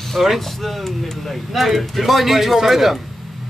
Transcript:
Alright. It's the middle eight. No, You might need you on rhythm.